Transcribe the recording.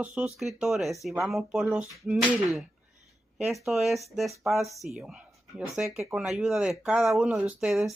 Suscriptores y vamos por los 1000. Esto es despacio. Yo sé que con ayuda de cada uno de ustedes.